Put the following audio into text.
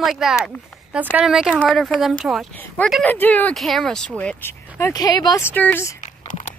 Like that. That's gonna make it harder for them to watch. We're gonna do a camera switch. Okay, Busters?